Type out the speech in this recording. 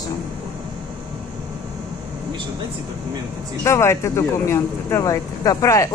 Міша, дай ці документи. Ці, що Давайте документи, давайте. Да, правильно.